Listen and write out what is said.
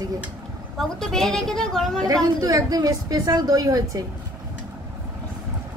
বাবু তো বেড়ে রেখে দাও, গরম হলে। এটা কিন্তু একদম স্পেশাল দই হয়েছে।